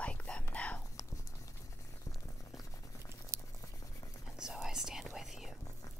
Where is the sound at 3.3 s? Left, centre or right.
Right.